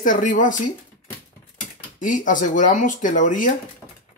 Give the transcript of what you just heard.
Arriba así. Y aseguramos que la orilla.